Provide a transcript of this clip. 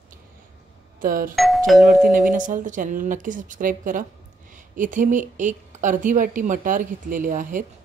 तर चॅनलवरती नवीन असाल तर चॅनलला नक्की सबस्क्राईब करा. इथे मी एक अर्धी वाटी मटार घेतलेले आहेत.